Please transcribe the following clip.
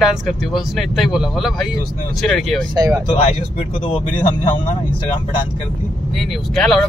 Dance करती हूँ, बस उसने इतना ही बोला। मतलब भाई अच्छी लड़की है भाई। सही बात। तो आईशोस्पीड को तो वो भी नहीं समझाऊंगा ना, इंस्टाग्राम पे डांस करती। नहीं, उसका क्या लौड़ा।